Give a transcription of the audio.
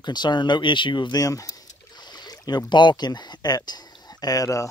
Concern, no issue of them, you know, balking at